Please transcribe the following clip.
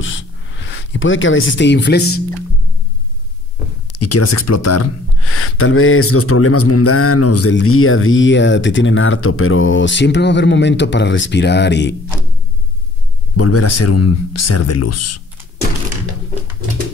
Y puede que a veces te infles y quieras explotar. Tal vez los problemas mundanos del día a día te tienen harto, pero siempre va a haber momento para respirar y volver a ser un ser de luz.